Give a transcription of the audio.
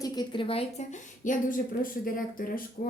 Тільки відкривається. Я дуже прошу директора школи.